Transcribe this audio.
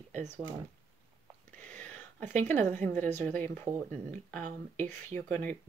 as well. I think another thing that is really important, if you're going to